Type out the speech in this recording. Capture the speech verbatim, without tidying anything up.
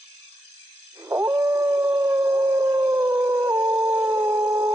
(no speech)